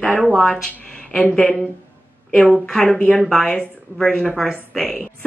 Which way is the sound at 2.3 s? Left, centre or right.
Centre.